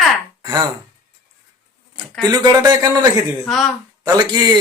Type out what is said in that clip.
হ্যাঁ, পিলু কাড়াটা 51 রেখে দিবে? হ্যাঁ। তাহলে কি?